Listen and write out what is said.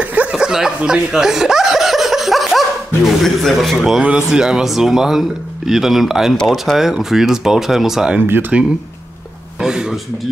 Das schneidest du nicht rein. Jo, selber schuld. Wollen wir das nicht einfach so machen? Jeder nimmt ein Bauteil und für jedes Bauteil muss er ein Bier trinken?